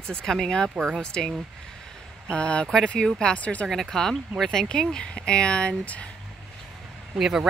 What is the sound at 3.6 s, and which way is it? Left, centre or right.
Speech, centre.